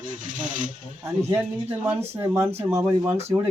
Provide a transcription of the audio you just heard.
बरोबर. आणि ह्या निमित्त माणसं माणसं मामानी माणसं एवढे.